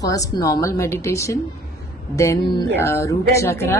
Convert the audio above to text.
First normal meditation, then root chakra.